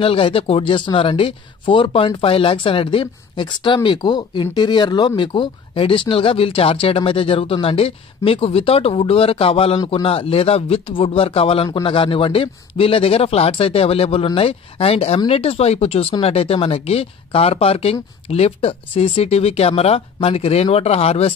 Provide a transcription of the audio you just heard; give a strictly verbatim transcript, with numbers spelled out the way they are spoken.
గా అయితే కోట్ చేస్తున్నారండి. Four point five lakhs అనేది ఎక్స్ట్రా మీకు ఇంటీరియర్లో మీకు అడిషనల్గా వీళ్ళు ఛార్జ్ చేయడం అయితే జరుగుతుందండి. మీకు without wood work కావాలనుకున్నా లేదా with wood work కావాలనుకున్నా కానివ్వండి, వీళ్ళ దగ్గర ఫ్లాట్స్ అయితే అవైలబుల్ ఉన్నాయి. అండ్ అమ్యూనిటీస్ వైపు చూసుకున్నట్టయితే మనకి car parking, lift, C C T V camera, మనకి rain water harvest.